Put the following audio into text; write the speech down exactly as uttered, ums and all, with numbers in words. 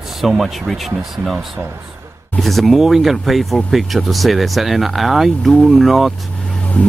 So much richness in our souls. It is a moving and painful picture to see this, and, and I do not.